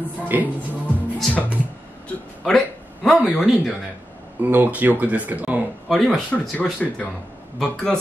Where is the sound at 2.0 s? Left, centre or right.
Centre.